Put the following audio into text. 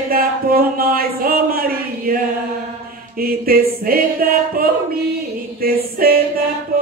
Por nós, ó Maria, interceda por mim, interceda por